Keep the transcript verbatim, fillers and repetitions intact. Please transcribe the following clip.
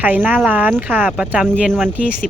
ไข่หน้าร้านค่ะ ประจำเย็นวันที่